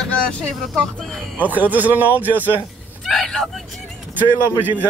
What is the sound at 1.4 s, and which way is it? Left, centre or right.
A man's voice, right.